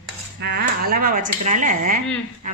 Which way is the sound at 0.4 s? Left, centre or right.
Right.